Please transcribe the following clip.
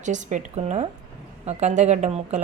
చేసి పెట్టుకున్న ఆ కందగడ్డ ముక్కలు.